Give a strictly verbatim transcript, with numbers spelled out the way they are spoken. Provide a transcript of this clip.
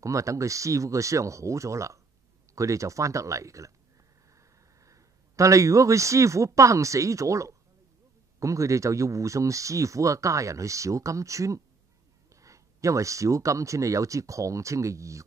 咁啊，等佢師傅嘅傷好咗啦，佢哋就翻得嚟噶啦。但係如果佢師傅崩死咗咯，咁佢哋就要護送師傅嘅家人去小金村，因為小金村係有支抗清嘅義。